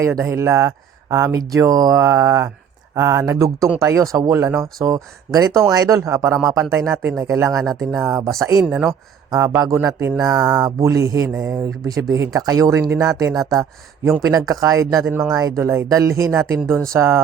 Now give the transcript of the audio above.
Dahil medyo nagdugtong tayo sa wall, ano. So ganito mga idol, para mapantay natin ay kailangan natin na basain, ano, bago natin na bulihin. Eh, ibig sabihin kakayurin din natin at yung pinagkakayod natin mga idol ay dalhin natin doon sa